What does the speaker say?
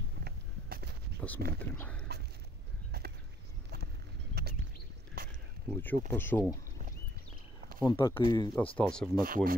Посмотрим. Лучок пошел. Он так и остался в наклоне.